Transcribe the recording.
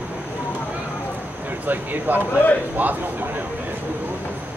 Dude, it's like 8 o'clock at night. What you don't do now, man.